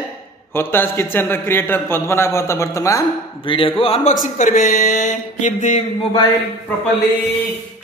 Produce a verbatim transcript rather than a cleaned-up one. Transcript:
ହୋତାଜ କିଚେନର creator Padmanabha Hota ବର୍ତ୍ତମାନ ଭିଡ଼ିଓକୁ unboxing କରିବେ। Keep the mobile properly.